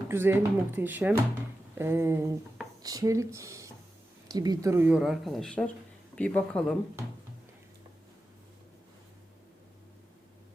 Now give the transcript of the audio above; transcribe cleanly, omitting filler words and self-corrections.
Güzel, muhteşem. Çelik gibi duruyor arkadaşlar. Bir bakalım.